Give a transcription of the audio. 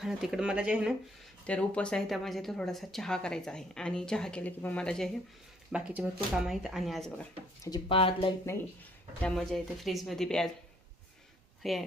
तिकडं मला जे आहे ना तर उपवास आहे, त्यामुळे तर थोडासा चहा करायचा आहे आणि चहा केला की मग मला जे आहे बाकीचे भरपूर कामं आहेत. आणि आज बघा अजिबात लाईट नाही, त्यामुळे जे आहे ते फ्रीजमध्ये बी आज हे आहे.